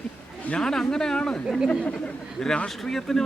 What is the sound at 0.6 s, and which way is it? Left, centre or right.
Speech, centre.